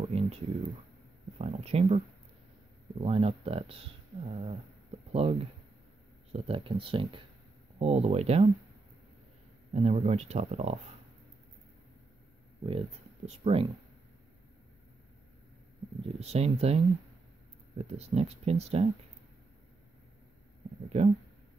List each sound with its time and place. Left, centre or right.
0.0 s a sound: right
1.4 s speech: right
5.1 s speech: right
9.8 s speech: right
12.6 s speech: right
16.0 s speech: right
20.9 s speech: right